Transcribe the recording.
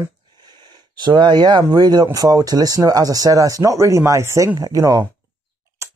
So, yeah, I'm really looking forward to listening to it. As I said, it's not really my thing, you know.